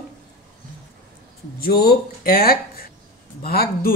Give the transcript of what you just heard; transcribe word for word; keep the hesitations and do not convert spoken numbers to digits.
যোগ এক ভাগ দুই।